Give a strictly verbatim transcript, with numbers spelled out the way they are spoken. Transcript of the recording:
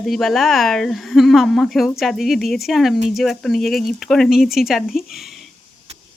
চাঁদিবালা আর মাম্মাকেও চাঁদিরই দিয়েছি, আর আমি নিজেও একটা নিজেকে গিফট করে নিয়েছি চাঁদি।